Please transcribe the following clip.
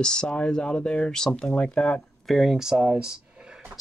This size out of there, something like that, varying size.